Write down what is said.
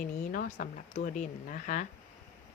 นี้เนาะสำหรับตัวเด่นนะคะ